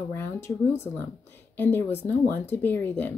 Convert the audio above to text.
around Jerusalem, and there was no one to bury them.